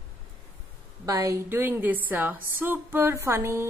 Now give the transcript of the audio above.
By doing this super funny